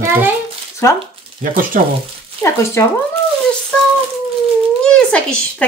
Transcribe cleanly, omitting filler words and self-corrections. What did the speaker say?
Dalej? Słucham? Jakościowo. Jakościowo? No wiesz co, nie jest jakiś.